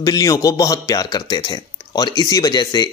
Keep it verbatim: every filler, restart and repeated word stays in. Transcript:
बिल्लियों को बहुत प्यार करते थे और इसी वजह से।